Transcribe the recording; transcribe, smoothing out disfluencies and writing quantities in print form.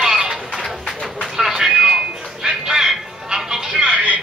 話やけど、絶対徳島より。